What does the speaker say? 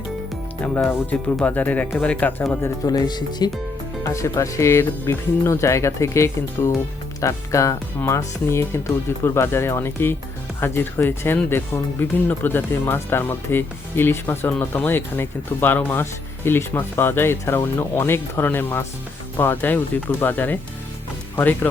আমরা উজিরপুর বাজারের একেবারে কাঁচা বাজারে চলে এসেছি। আশেপাশের বিভিন্ন জায়গা থেকে কিন্তু টাটকা মাছ নিয়ে কিন্তু উজিরপুর বাজারে অনেকেই হাজির হয়েছেন। দেখুন বিভিন্ন প্রজাতির মাছ, তার মধ্যে ইলিশ মাছ অন্যতম। এখানে কিন্তু 12 মাস ইলিশ মাছ পাওয়া যায়। এছাড়া অন্য অনেক ধরনের মাছ পাওয়া যায় উজিরপুর বাজারে। হরেক।